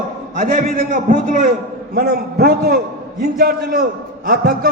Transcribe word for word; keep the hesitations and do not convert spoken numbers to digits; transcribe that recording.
అదేవిధంగా బూత్లో మనం బూత్ ఇన్ఛార్జీలు ఆ తగ్గ.